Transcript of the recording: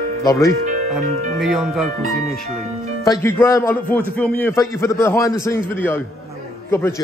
Lovely. And me on vocals initially. Thank you, Graham. I look forward to filming you, and thank you for the behind-the-scenes video. God bless you.